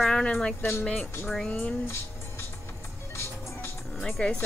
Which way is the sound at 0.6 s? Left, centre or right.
Left.